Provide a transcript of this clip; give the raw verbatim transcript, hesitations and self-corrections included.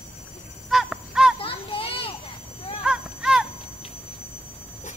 Up, up. Stop it. Up, up.